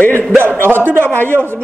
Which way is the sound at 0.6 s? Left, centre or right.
Right.